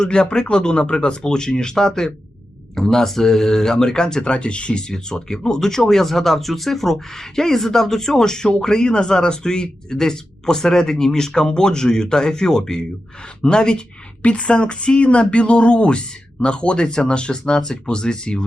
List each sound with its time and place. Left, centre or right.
0.0 s speech: left
14.2 s speech: left